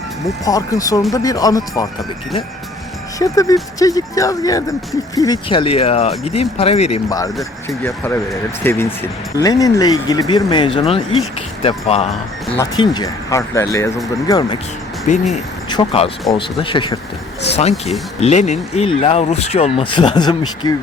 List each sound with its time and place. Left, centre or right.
0.4 s speech: centre
3.2 s speech: centre
7.9 s speech: centre
15.1 s speech: left